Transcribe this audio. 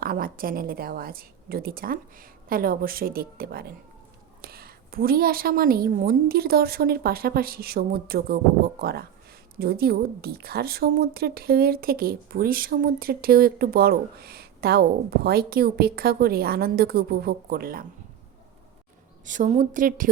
আমার চ্যানেলে দেওয়া আছে, যদি চান তাহলে অবশ্যই দেখতে পারেন। পুরী আসা মানেই মন্দির দর্শনের পাশাপাশি সমুদ্রকে উপভোগ করা। যদিও দীঘার সমুদ্রের ঢেউয়ের থেকে পুরীর সমুদ্রের ঢেউ একটু বড়, তাও ভয়কে উপেক্ষা করে আনন্দকে উপভোগ করলাম। সমুদ্রের ঢেউ।